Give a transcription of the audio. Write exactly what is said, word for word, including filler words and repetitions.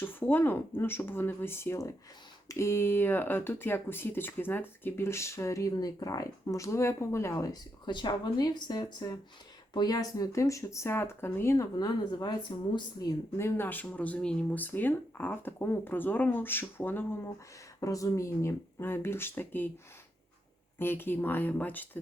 Шифону, ну, щоб вони висіли. І е, тут як у сіточки, знаєте, такий більш рівний край. Можливо, я помилялась. Хоча вони все це пояснюють тим, що ця тканина, вона називається муслін. Не в нашому розумінні муслін, а в такому прозорому шифоновому розумінні. Е, Більш такий, який має, бачите,